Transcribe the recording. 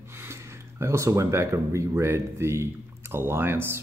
I also went back and reread the Alliance